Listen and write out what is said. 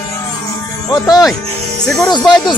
Ô, Tony, segura os bois dos